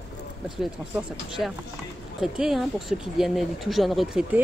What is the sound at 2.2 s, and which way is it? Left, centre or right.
Speech, centre.